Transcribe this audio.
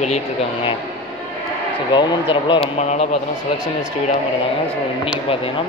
வெளியிட்டிருக்காங்க. So government தரப்பில் ரொம்ப நாளாக பார்த்தீங்கன்னா செலெக்ஷன் லிஸ்ட் விடாமல் இருந்தாங்க. ஸோ இன்றைக்கி பார்த்தீங்கன்னா.